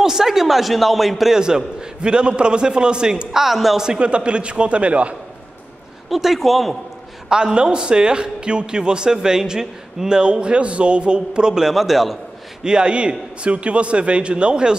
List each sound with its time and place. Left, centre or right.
0.0 s a man's voice: centre
1.3 s a man's voice: centre
6.0 s a man's voice: centre
7.2 s a man's voice: centre
11.7 s a man's voice: centre
12.6 s a man's voice: right